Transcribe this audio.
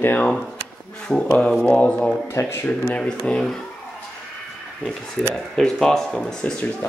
Down, full, walls all textured and everything. You can see that. There's Bosco, my sister's dog.